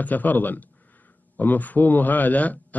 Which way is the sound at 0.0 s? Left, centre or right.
Left.